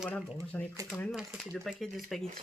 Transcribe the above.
Voilà, bon, j'en ai pris quand même, ça fait deux paquets de spaghettis.